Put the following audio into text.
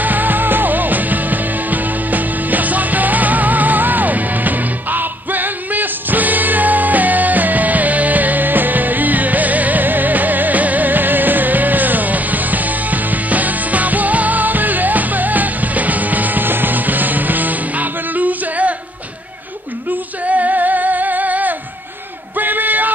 Yes, I know I've been mistreated. Since my woman left me, I've been losing, losing. Baby,